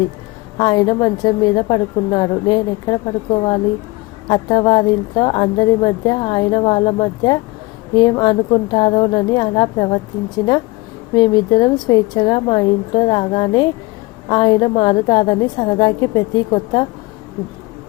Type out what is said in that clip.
ఆయన మంచం మీద పడుకున్నాడు. నేనెక్కడ పడుకోవాలి? అత్తవారింట్లో అందరి మధ్య, ఆయన వాళ్ళ మధ్య ఏం అనుకుంటారోనని అలా ప్రవర్తించినా మేమిద్దరం స్వేచ్ఛగా మా ఇంట్లో రాగానే ఆయన మారుతారని సరదాకి ప్రతి కొత్త.